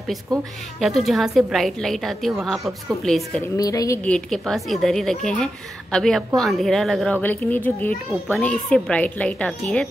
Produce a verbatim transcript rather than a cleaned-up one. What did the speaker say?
इसको या तो जहाँ से ब्राइट लाइट आती है वहाँ पर इसको प्लेस करें। मेरा ये गेट के पास इधर ही रखे हैं। अभी आपको अंधेरा लग रहा होगा, लेकिन ये जो गेट ओपन है इससे ब्राइट लाइट आती है।